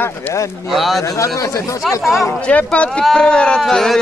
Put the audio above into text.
А, добре. Че пати примера това.